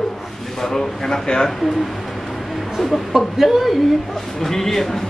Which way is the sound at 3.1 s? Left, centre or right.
Centre.